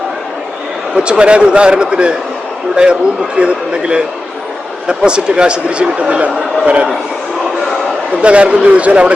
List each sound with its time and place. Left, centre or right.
0.9 s a man's voice: centre
8.2 s a man's voice: right